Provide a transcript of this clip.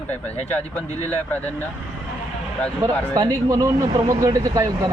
काय पाहिजे? ह्याच्या आधी पण दिलेलं आहे प्राधान्य राजू पारवे. बरं, स्थानिक म्हणून प्रमोद घरटेचं काय योगदान?